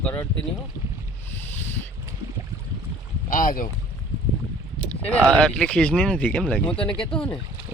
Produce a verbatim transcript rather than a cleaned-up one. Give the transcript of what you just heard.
કરડતી નહીં હો. આ જો. આ આટલી ખીજની નથી, કેમ લાગી? હું તને કહેતો ને.